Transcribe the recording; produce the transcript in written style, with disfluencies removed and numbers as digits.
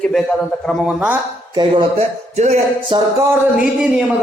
ಬೇಕಾದಂತ ಕ್ರಮವನ್ನ ಕೈಗೊಳ್ಳುತ್ತೆ. ಜೊತೆಗೆ ಸರ್ಕಾರದ ನೀತಿ ನಿಯಮಗಳ.